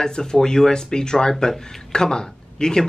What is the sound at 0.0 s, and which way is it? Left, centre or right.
Speech, left.